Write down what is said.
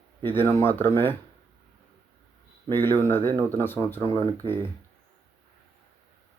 ఈ దినం మాత్రమే మిగిలి ఉన్నది నూతన సంవత్సరంలోనికి.